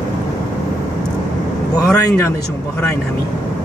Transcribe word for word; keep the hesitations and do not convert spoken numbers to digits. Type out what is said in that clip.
बहराइन जाँदैछौँ, बहराइन हामी।